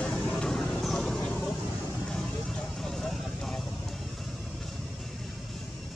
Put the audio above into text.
ហើយខាងពុកយើងចង់សាកល្បងអាប្លែ។